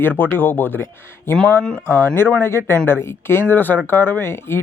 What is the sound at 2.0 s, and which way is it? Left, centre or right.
Speech, left.